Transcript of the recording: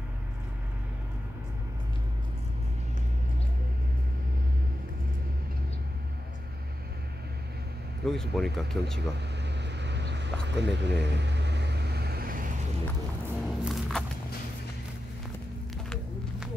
여기서 보니까 경치가 딱 끝내주네. 끝내줘.